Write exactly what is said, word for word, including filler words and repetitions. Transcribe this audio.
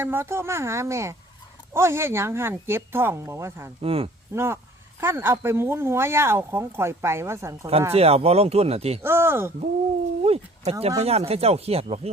นบ่โทรมาหาแม่ โอ้ยเฮ็ดหยังหั่นเจ็บท้องบอกว่าซั่น อืม เนาะขั้นเอาไปหมุนหัวยาเอาของข่อยไปว่าซั่นข่อยว่า คันเชื่อบ่ลงทุนน่ะติ เออ บู๊ยพระเจ้าพยานเขาเจ้าเครียดบ่คือ